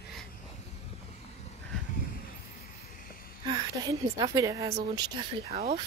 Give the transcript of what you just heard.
Ach, da hinten ist auch wieder so ein Staffellauf.